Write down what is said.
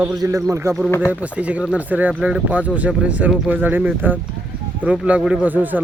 सोलापूर जिल्ह्यात मलकापूरमध्ये आहे. 35 एकरात नर्सरी आहे. आपल्याकडे 5 वर्षापर्यंत सर्व फळझाडे मिळतात. रोप लागवडीपासून.